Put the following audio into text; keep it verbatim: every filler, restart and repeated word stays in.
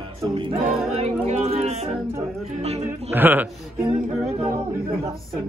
Oh my god.